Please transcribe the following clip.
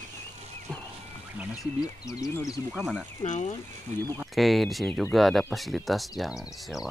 Mana sih dia? Nu dia nu disibuka mana? Naon? Nu dibuka. Oke, di sini juga ada fasilitas yang sewa.